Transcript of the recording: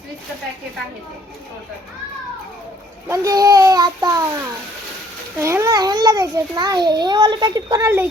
वीसचं packet आहे ते total. म्हणजे हे आता ह्यांना द्यायचे ना, हे वाले पॅकेट कोणाला द्यायचे?